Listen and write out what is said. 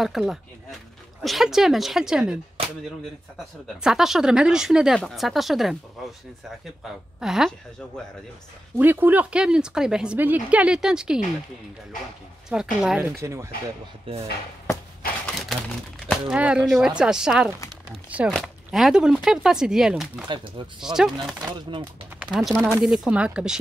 تبارك الله. كاين هذا. وشحال الثمن؟ شحال الثمن؟ الثمن ديالهم دايرين 19 درهم. 19 درهم هادو اللي شفنا دابا. 19 درهم. 24 ساعة كيبقاو. شي حاجة واعرة ديال بصح. و les couleurs كاملين تقريبا، حيت بان لي كاع les teintes كاينين. كاينين كاع الألوان كاينين. تبارك الله عليك. ثاني واحد rouleau تاع الشعر. شوف هادو بالمقيبطات ديالهم. المقيبطات هذوك الصغار جبناهم صغار، جبناهم كبار. ها أنتم، أنا غندير لكم هكا باش.